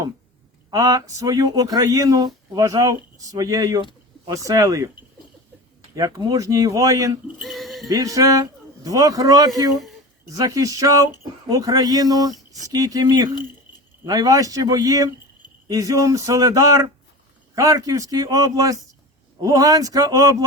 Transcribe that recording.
А свою Україну вважав своєю оселею. Як мужній воїн більше 2 років захищав Україну скільки міг. Найважчі бої: Ізюм, Соледар, Харківська область, Луганська область.